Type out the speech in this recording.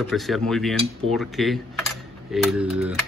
Apreciar muy bien porque el